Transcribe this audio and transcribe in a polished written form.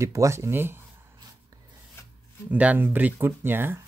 Puas ini. Dan berikutnya.